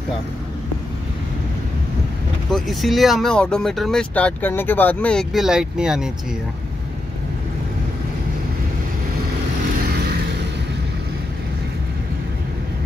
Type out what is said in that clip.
का। तो इसीलिए हमें ऑडोमीटर में स्टार्ट करने के बाद में एक भी लाइट नहीं आनी चाहिए।